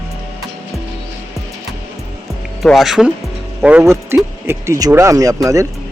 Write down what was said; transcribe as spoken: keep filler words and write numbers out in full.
তো আসুন, পরবর্তী একটি জোড়া আমি আপনাদের।